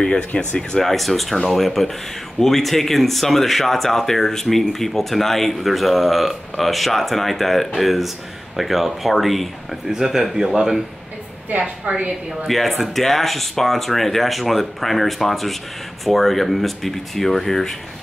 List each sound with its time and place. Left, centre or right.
0.0 s speech: left
0.3 s speech: left
0.7 s speech: centre
9.8 s speech: centre
11.5 s a woman's voice: right
12.4 s speech: centre